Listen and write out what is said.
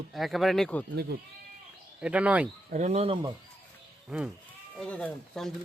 একেবারে নিখুঁত। নিখুঁত। এটা 9। এটা 9 নম্বর। এই যে দেখেন, চামচিল।